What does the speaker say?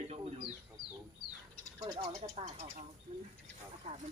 เปิดออกแล้วก็ตากออกเอามันอากาศมัน